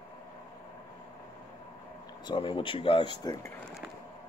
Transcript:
Tell me what you guys think.